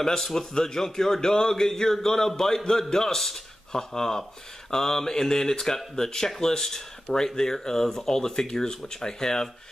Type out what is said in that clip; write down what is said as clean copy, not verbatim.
Mess with the Junkyard Dog, you're gonna bite the dust. Haha. And then it's got the checklist right there of all the figures, which I have.